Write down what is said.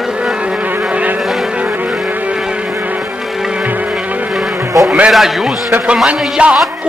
او میرا یوسف من یعقوب۔